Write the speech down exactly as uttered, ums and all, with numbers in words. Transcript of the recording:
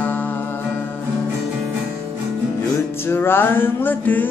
หยุดจะแรงและดื